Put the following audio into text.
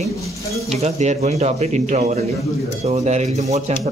Because they are going to operate intraorally, so there will be more chance of